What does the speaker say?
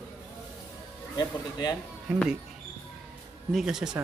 Kaya 42 yan? Hindi. Hindi kasi sa